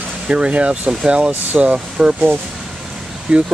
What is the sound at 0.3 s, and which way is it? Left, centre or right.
Speech, right.